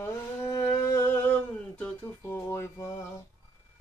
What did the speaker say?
Em cho thu phôi va.